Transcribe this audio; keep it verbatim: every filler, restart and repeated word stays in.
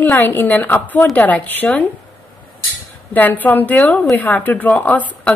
Line in an upward direction. Then from there we have to draw a,